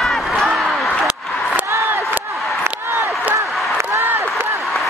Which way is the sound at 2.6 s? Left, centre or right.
Right.